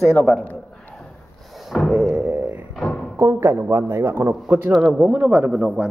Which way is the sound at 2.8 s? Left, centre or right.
Centre.